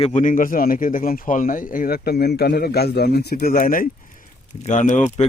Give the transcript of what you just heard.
Pruning করছে, অনেকেই দেখলাম ফল নাই। এর একটা মেন কারণ হলো গাছ ডরমেন্সিতে যায় নাই, কারণ ও।